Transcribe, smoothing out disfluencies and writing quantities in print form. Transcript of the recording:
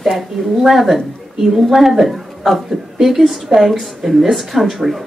That 11 of the biggest banks in this country